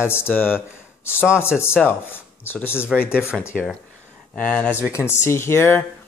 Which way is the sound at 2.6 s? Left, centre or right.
Left.